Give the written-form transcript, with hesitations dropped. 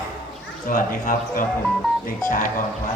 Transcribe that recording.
สวัสดีครับกับผมเด็กชายกรพัฒน์